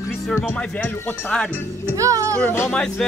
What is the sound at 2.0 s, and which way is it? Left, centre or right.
Speech, right.